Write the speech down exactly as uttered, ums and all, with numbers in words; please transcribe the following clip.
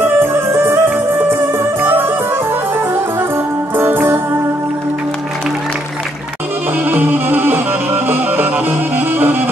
(no speech)